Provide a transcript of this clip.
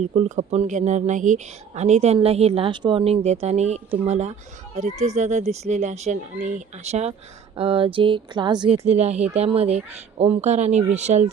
बिलकुल खपून घेणार नाही आणि त्यांना ही लास्ट वॉर्निंग देताना तुम्हाला रितेशदादा दिसलेले असेल. आणि अशा जे क्लास घेतलेले आहे त्यामध्ये ओमकार आणि विशाल.